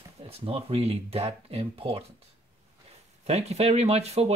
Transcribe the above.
It's not really that important. Thank you very much for watching.